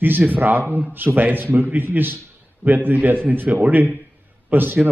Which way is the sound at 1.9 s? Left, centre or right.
Right.